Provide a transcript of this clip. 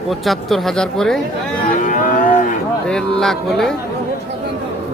75,000 করে 1.5 লাখ হলে।